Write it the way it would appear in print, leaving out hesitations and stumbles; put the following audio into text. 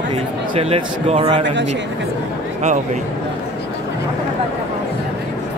Okay, so let's go around and meet. Ah, okay.